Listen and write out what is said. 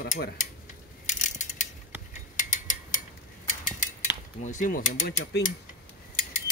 Para afuera. Como decimos en buen chapín.